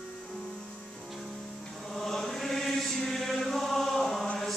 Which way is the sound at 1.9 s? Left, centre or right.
Centre.